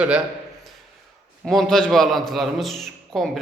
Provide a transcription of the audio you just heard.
Böyle montaj bağlantılarımız komple.